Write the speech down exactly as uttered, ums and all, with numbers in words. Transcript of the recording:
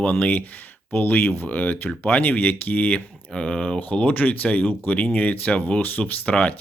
Полив тюльпанів, які охолоджуються і укорінюються в субстраті.